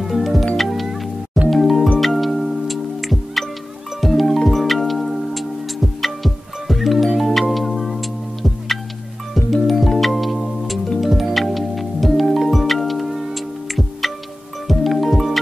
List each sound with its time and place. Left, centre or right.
0.0 s music: centre